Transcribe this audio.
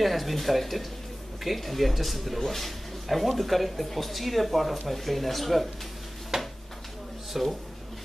Has been corrected, okay, and we adjusted the lower. I want to correct the posterior part of my plane as well. So